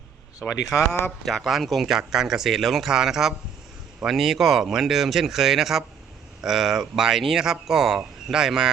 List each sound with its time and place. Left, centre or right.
0.4 s speech: left
1.2 s speech: centre